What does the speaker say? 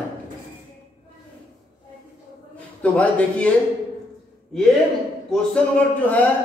तो भाई देखिए, ये क्वेश्चन वर्ड जो है।